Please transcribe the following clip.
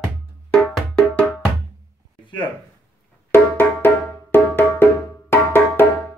Vier.